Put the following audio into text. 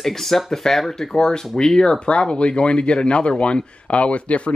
Except the fabric decors, we are probably going to get another one with different